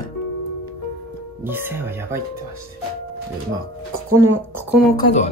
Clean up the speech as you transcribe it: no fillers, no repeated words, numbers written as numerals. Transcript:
2000はやばいってまして。で、まあ、ここの角は